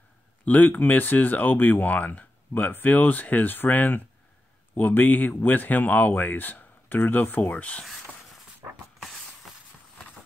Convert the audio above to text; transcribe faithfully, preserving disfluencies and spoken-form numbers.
Luke misses Obi-Wan, but feels his friend will be with him always, through the Force.